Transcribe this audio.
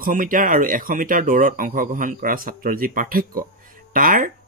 200 metre আৰু 100 metre দৌৰত অংশগ্ৰহণ কৰা ছাত্ৰৰ যি পাৰ্থক্য, তাৰ।